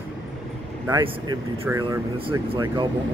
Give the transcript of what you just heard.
Nice empty trailer. I mean, this thing's like